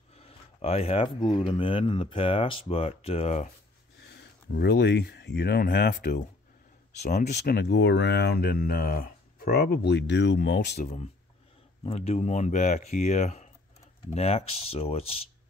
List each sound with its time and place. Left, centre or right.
0.1 s speech: left
4.0 s speech: left
10.8 s speech: left